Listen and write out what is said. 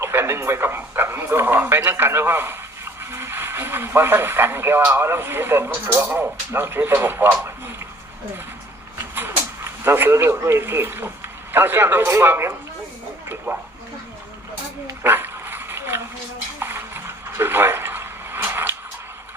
เอาแผ่นหนึ่งไว้กับกันก็พอ ไปนั่งกันไว้พร้อม เพราะท่านกันแกว่าเอาหนังสือต้นมันตัวเขาหนังสือตัวประกอบ หนังสือเรื่องด้วยที่ เอาเจ้าหนังสือเรื่องนี้ ถึงว่า นั่น เป็นไง